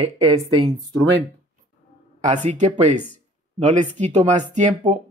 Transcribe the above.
Este instrumento. Así que pues no les quito más tiempo.